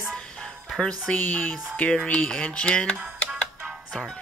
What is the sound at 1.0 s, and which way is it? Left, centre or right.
Speech, left.